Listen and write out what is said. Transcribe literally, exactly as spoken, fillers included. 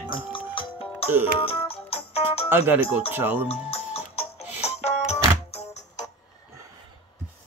Uh, I gotta go tell him.